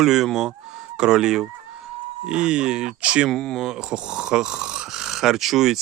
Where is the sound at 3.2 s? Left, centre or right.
Centre.